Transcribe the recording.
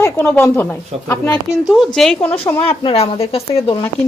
কোনো বন্ধ নাই। আপনার কিন্তু যেই কোনো সময় আপনারা আমাদের কাছ থেকে দোলনা কিনতে।